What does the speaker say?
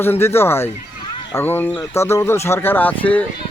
দিতে হয়। এখন তাদের মতন সরকার আছে।